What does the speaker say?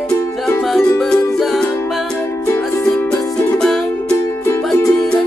Zaman berzaman asik bersumbang. Paciran.